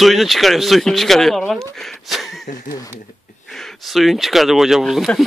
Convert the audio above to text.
Suyunu çıkarıyor, suyunu çıkarıyor. Suyunu çıkardı koca buzun.